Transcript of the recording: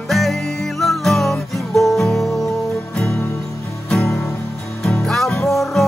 Dei lolom timbom. Kamroro.